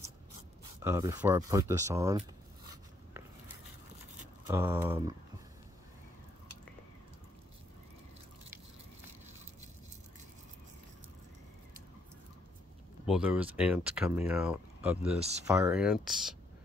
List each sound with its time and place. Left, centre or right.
0.7 s speech: centre
2.7 s a sound: centre
4.5 s speech: centre
13.0 s speech: centre
15.1 s speech: right
15.4 s speech: centre